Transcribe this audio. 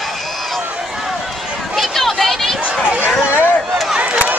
Keep going, baby.